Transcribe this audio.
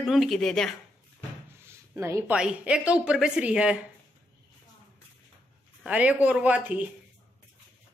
ढूंढ के दे दिया, नहीं पाई। एक तो ऊपर बिछ रही है, अरे एक और वा थी।